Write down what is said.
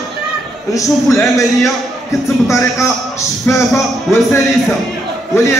نشوفوا العملية كتم بطريقة شفافة وسلسه.